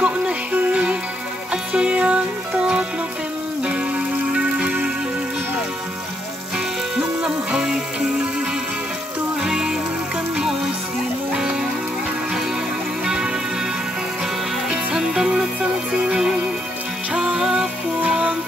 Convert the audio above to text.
Kohna hi a chiang tawk lo vem ni? Hnunglam hawi kir turin kan mawi si lo. I chhandamna chanchin ṭha puang.